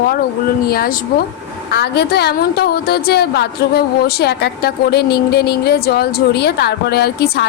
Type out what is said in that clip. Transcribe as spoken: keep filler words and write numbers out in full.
ওগুলো নিয়ে আসবো। আগে তো এমনটা হতো যে বাথরুমে বসে এক একটা করে নিংড়ে নিংড়ে জল ঝরিয়ে তারপরে আর কি।